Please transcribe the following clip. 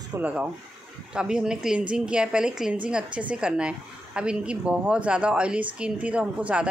उसको लगाओ। तो अभी हमने क्लिनजिंग किया है, पहले क्लिनजिंग अच्छे से करना है। अब इनकी बहुत ज़्यादा ऑयली स्किन थी तो हमको ज़्यादा।